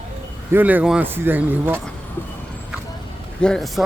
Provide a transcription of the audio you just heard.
မြို့လယ်ကောင်ကဆီဆိုင်နေပေါ့။ကဲအစ။